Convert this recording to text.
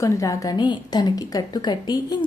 రాగానే తనకి కట్టు కట్టి.